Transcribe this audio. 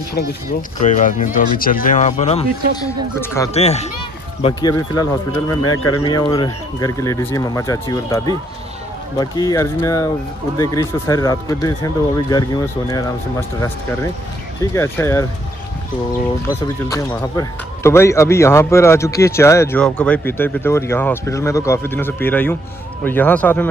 कुछ ना कुछ ब्रो। कोई बात नहीं, तो अभी चलते हैं वहाँ पर, हम कुछ खाते हैं। बाकी अभी फ़िलहाल हॉस्पिटल में मैं, करमी और घर की लेडीज़ ही, मम्मा, चाची और दादी। बाकी अर्जुन, उदय, क्रिश तो सारी रात को इधर थे, तो अभी घर गए हुए सोने, आराम से मस्त रेस्ट कर रहे हैं। ठीक है, अच्छा यार, तो बस अभी चलते हैं वहाँ पर। तो भाई अभी यहाँ पर आ चुकी है चाय, जो आपका भाई पीता ही पीता है, और यहाँ हॉस्पिटल में तो काफ़ी दिनों से पी रही हूँ। और यहाँ साथ में।